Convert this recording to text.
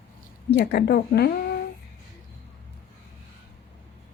อย่ากระดกนะ